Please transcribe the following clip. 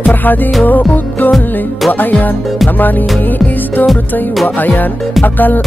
Farxadiyo udgoon leh waa ayaan lamaanihii isdoortay, waa ayaan aqal.